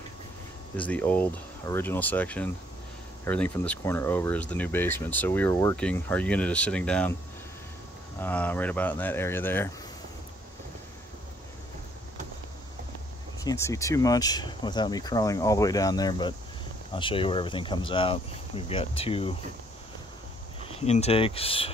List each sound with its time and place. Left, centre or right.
0.7 s speech: centre
8.2 s speech: centre
13.4 s speech: centre
20.6 s speech: left